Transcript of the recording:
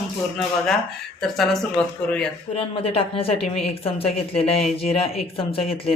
पूर्ण बघा. तर चला सुरुवात करूयात. पुऱ्यांमध्ये टाकण्यासाठी मी 1 चमचा घेतलेला आहे जिरा, 1 चमचा घेतलेला.